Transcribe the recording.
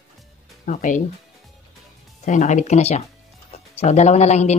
Okay. So, yun, nakabit ko na siya. So, dalawa na lang hindi.